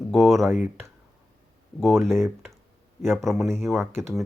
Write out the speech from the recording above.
Go right, go left याप्रमाणे ही वाक्य तुम्ही.